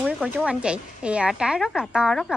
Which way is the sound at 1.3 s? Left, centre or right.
Centre.